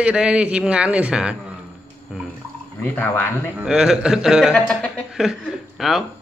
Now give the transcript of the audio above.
จะได้นี่ทีมงานนี่นะ วันนี้ตาหวานแล้วเนี่ย เออ เออ เอา